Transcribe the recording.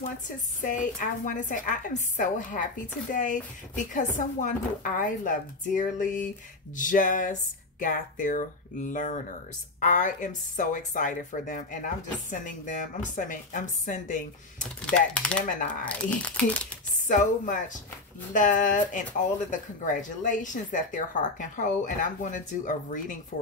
Want to say I am so happy today because someone who I love dearly just got their learners. I am so excited for them, and I'm just sending them, I'm sending that Gemini so much love and all of the congratulations that their heart can hold. And I'm going to do a reading for